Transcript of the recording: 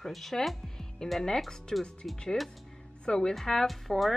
Crochet in the next 2 stitches. So we'll have 4.